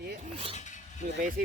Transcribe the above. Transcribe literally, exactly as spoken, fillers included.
มือไป